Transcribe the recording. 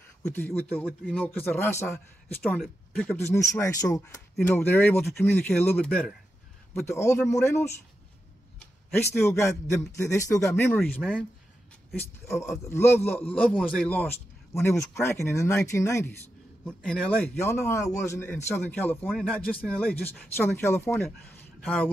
With you know, because the raza is starting to pick up this new swag, so, you know, they're able to communicate a little bit better. But the older Morenos, they still got memories, man. They loved ones they lost when it was cracking in the 1990s in LA. Y'all know how it was in Southern California, not just in LA, just Southern California, how it